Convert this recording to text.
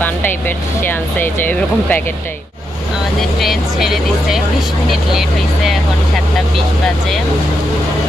পান টাইপের সে আনছে, এই যে এরকম প্যাকেট টাইপ। আমাদের ট্রেন ছেড়ে দিছে, 20 মিনিট লেট হয়েছে, এখন 7:20 বাজে।